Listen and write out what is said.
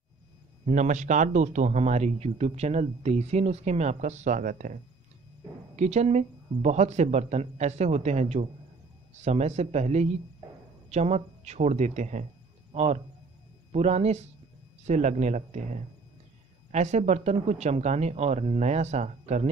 नमस्कार दोस्तों, हमारे YouTube channel देसी नुस्खे में आपका स्वागत है। किचन में बहुत से बर्तन ऐसे होते हैं जो समय से पहले ही चमक छोड़ देते हैं और पुराने से लगने लगते हैं। ऐसे बर्तन को चमकाने और नया सा करने।